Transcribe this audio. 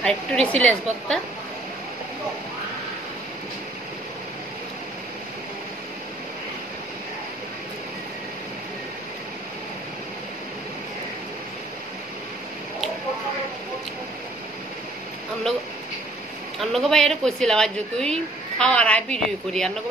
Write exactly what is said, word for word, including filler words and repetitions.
আর একটু নিছি লেজ ভর্তা। অন্য বাইরে কইছিলাম আজ তুই খাওয়ার আয় ভিডিও করি, অন্য।